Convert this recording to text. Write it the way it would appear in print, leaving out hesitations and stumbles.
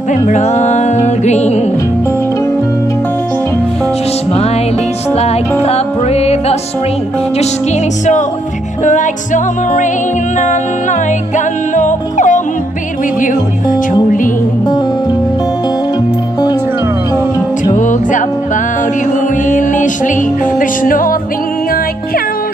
Emerald green. Your smile is like a breath of spring. Your skin is soft like summer rain, and I cannot compete with you, Jolene. He talks about you in his sleep. There's nothing I can.